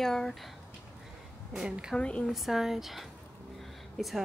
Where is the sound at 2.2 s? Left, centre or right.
Centre.